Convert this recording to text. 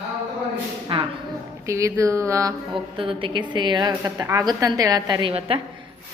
ಹಾಂ, ಟಿವಿದು ಹೋಗ್ತದ ತೆಗೆಸಿ ಹೇಳಕತ್ತ ಆಗುತ್ತಂತ ಹೇಳತ್ತಾರೆ ಇವತ್ತು.